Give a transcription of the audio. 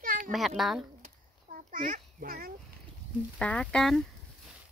បេះអត់ដល់ប៉ាកាន់។